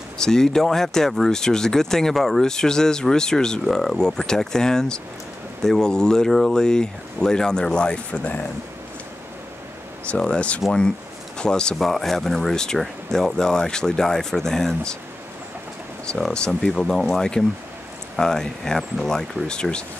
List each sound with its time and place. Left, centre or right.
0.2 s speech: centre
10.0 s speech: centre
11.8 s speech: centre
16.1 s speech: centre